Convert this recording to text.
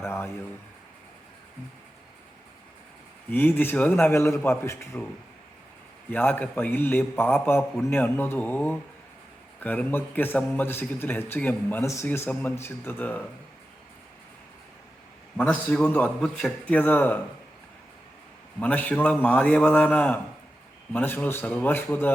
ಈ ದಿಶೆಯೊಳಗೆ ನಾವೆಲ್ಲರೂ ಪಾಪಿಷ್ಠರು. ಯಾಕಪ್ಪ ಇಲ್ಲಿ ಪಾಪ ಪುಣ್ಯ ಅನ್ನೋದು ಕರ್ಮಕ್ಕೆ ಸಂಬಂಧಿಸಿಕ್ಕಿಂತಲೂ ಹೆಚ್ಚಿಗೆ ಮನಸ್ಸಿಗೆ ಸಂಬಂಧಿಸಿದ್ದದ. ಮನಸ್ಸಿಗೊಂದು ಅದ್ಭುತ ಶಕ್ತಿ ಅದ. ಮನಸ್ಸಿನೊಳಗೆ ಮಹಾದೇವದಾನ, ಮನಸ್ಸಿನೊಳಗೆ ಸರ್ವಸ್ವದ.